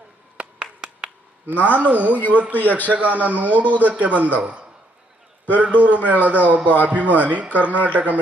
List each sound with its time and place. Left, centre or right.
0.3 s clapping: right
1.5 s a man's voice: right
5.7 s a man's voice: right